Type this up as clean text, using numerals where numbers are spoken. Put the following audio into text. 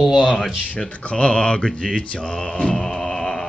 Плачет, как дитя.